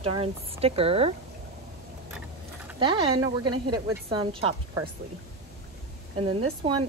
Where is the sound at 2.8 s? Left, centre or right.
Centre.